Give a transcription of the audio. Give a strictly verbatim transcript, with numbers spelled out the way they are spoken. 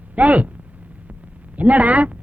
டேய், என்னடா?